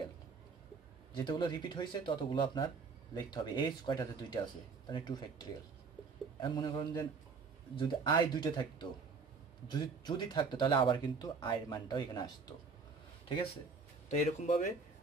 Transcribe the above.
যতগুলো রিপিট হয়েছে ততগুলো আপনার লিখতে হবে। এইচ কয়টাতে? দুইটা আছে, তাহলে 2 ফ্যাক্টোরিয়াল। এখন মনে করেন যে যদি আই দুইটা থাকতো, যদি থাকতো তাহলে আবার কিন্তু আয়ের মানটাও এখানে আসতো, ঠিক আছে? তো এরকমভাবে।